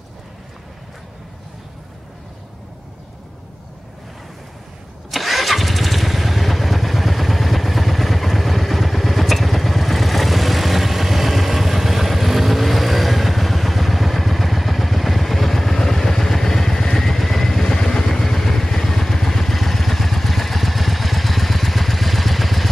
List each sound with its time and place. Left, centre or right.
5.1 s vehicle: centre
17.6 s vehicle: centre